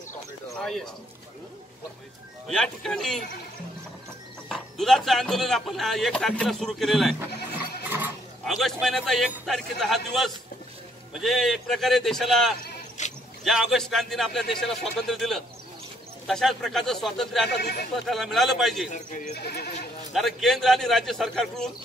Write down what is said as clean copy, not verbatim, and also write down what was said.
या ठिकाणी दुधाचं आंदोलन आपण 1 तारखेला सुरू केलेलं आहे. ऑगस्ट महिन्याचा 1 तारखेचा हा दिवस म्हणजे एक प्रकारे देशाला ज्या ऑगस्ट क्रांतीने आपल्या देशाला स्वातंत्र्य दिलं, तशाच प्रकारचं स्वातंत्र्य आता दूध उत्पादकाला मिळालं पाहिजे. कारण केंद्र आणि राज्य सरकारकडून.